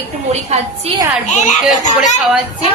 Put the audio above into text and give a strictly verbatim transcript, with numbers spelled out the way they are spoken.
একটু মুড়ি খাচ্ছি আর বোনকেও একটু করে খাওয়াচ্ছি।